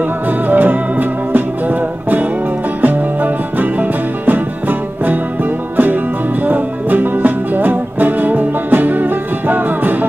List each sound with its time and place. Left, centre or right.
0.0 s music: right